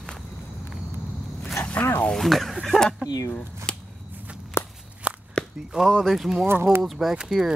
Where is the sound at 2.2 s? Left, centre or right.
Centre.